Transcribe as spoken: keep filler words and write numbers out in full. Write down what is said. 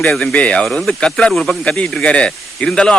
முடியாது தம்பி. அவர் வந்து கத்துறாரு, ஒரு பக்கம் கத்திக்கிட்டு இருக்காரு. இருந்தாலும்.